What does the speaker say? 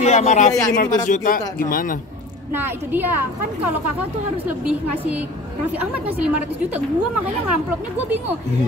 Sama Raffi 500 juta gimana? Nah itu dia, kan kalau kakak tuh harus lebih ngasih, Raffi Ahmad ngasih 500 juta, gua makanya ngamplopnya gua bingung.